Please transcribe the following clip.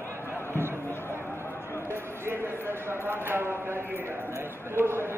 دێتە سەر شەقام داواکاری هەیە.